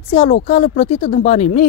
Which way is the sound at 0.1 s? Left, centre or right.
Centre.